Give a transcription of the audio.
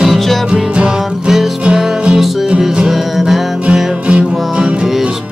Each everyone his fellow citizen, and everyone his.